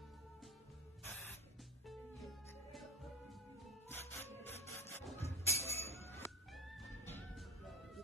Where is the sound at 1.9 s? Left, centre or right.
Centre.